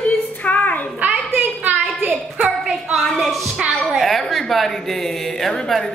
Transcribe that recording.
It's time. I think I did perfect on this challenge. Everybody did. Everybody